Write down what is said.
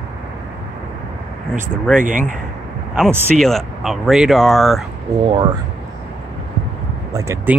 There's the rigging. I don't see a radar or like a dinghy.